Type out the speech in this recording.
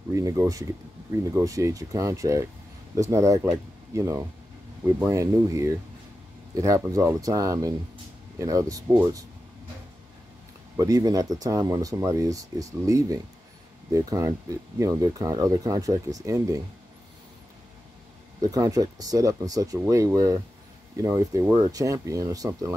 Renegotiate your contract. Let's not act like, you know, we're brand new here. It happens all the time in other sports. But even at the time when somebody is leaving, their contract is ending, the contract is set up in such a way where, you know, if they were a champion or something